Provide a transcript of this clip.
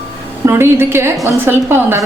ನೋಡಿ, ಇದಕ್ಕೆ ಒಂದು ಸ್ವಲ್ಪ ಒಂದು